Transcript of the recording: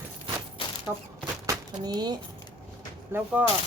ครับอันนี้ แล้วก็